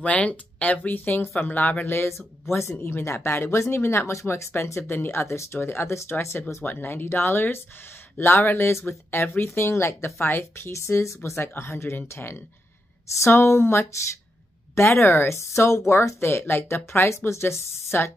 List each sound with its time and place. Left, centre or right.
0.0 s speech: centre; by 18.1 s left